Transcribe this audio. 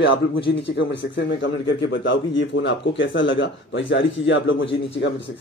आप लोग मुझे नीचे कमेंट सेक्शन में कमेंट करके बताओ कि ये फोन आपको कैसा लगा। बाकी सारी चीजें आप लोग मुझे नीचे कमेंट सेक्शन।